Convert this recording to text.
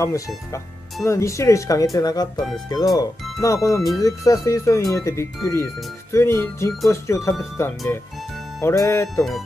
ムシですか、その2種類しかあげてなかったんですけど、まあこの水草水槽に入れてびっくりですね。普通に人工支柱を食べてたんで、あれと思っ